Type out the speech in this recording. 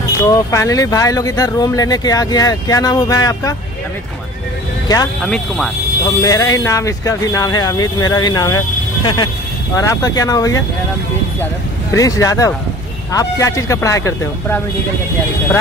तो फाइनली भाई लोग इधर रूम लेने के आ गया है। क्या नाम है भाई आपका? अमित कुमार। क्या? अमित कुमार। तो मेरा ही नाम, इसका भी नाम है अमित, मेरा भी नाम है। और आपका क्या नाम है भैया? मेरा नाम प्रिंस यादव। प्रिंस यादव। आप क्या चीज़ का पढ़ाई करते हो? पैरामेडिकल का तैयारी।